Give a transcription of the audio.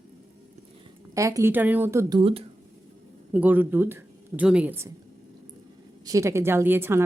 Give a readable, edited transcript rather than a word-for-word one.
1 লিটারের মতো দুধ, গরুর দুধ জমে গেছে, সেটাকে জাল দিয়ে ছানা।